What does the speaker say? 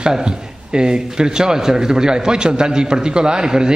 Infatti, perciò c'era questo particolare. Poi ci sono tanti particolari, per esempio.